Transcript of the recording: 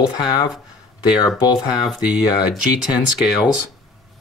They both have the G10 scales.